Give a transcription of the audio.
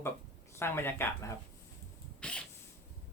แบบสร้างบรรยากาศนะครับ